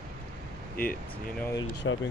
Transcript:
it. You know, there's a shopping.